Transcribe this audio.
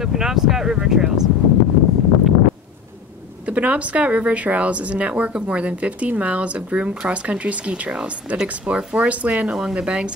The Penobscot River Trails. The Penobscot River Trails is a network of more than 15 miles of groomed cross-country ski trails that explore forest land along the banks